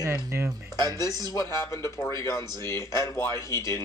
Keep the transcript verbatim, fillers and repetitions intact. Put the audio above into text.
And this is what happened to Porygon Z and why he didn't.